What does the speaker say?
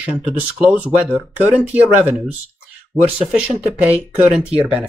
To disclose whether current year revenues were sufficient to pay current year benefits.